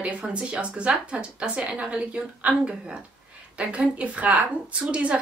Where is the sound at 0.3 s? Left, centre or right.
Right.